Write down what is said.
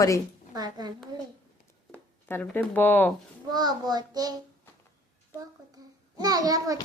বাগান হলে। তারপরে ব। ব, বতে ব কোথায়? না, এগুলা।